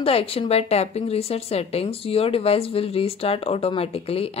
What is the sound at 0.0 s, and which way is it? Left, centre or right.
A woman's voice, left.